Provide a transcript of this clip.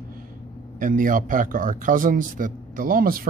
and the alpaca are cousins, that the llama's fur